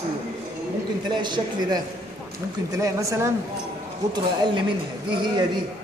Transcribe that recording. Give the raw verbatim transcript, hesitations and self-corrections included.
ممكن تلاقي الشكل ده، ممكن تلاقي مثلا قطر أقل منها، دي هي دي.